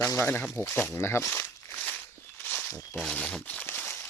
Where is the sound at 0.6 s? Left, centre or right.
Left.